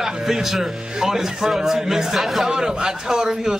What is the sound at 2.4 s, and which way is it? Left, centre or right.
A man's voice, centre.